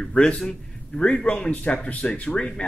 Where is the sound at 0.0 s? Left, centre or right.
Centre.